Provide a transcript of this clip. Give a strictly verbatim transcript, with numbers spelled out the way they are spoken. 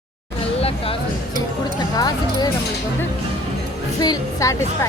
நல்லா காசு வச்சு கொடுத்த காசுக்கே நம்மளுக்கு வந்து ஃபீல் சாட்டிஸ்ஃபை.